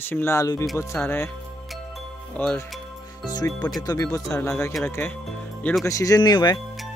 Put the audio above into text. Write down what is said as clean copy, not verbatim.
शिमला आलू भी बहुत सारा है और स्वीट पोटैटो भी बहुत सारा लगा के रखा है। ये लोग का सीजन नहीं हुआ है।